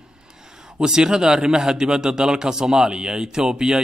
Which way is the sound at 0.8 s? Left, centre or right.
Right.